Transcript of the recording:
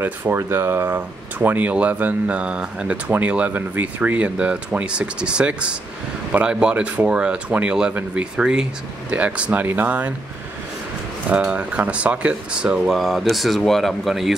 It for the 2011 and the 2011 V3 and the 2066, but I bought it for 2011 V3, the X99 kind of socket. So this is what I'm going to use.